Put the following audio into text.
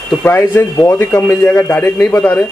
तो price range बहुत ही कम मिल जाएगा, डायरेक्ट नहीं बता रहे।